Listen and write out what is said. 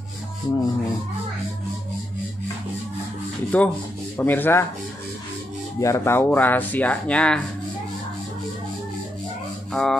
Itu pemirsa, biar tahu rahasianya.